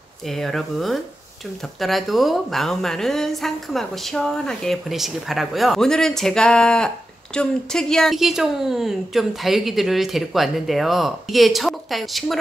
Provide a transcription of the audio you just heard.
네, 여러분 좀 덥더라도 마음만은 상큼하고 시원하게 보내시길 바라고요. 오늘은 제가 좀 특이한 희귀종 좀 다육이들을 데리고 왔는데요. 이게 처음 다육 식물.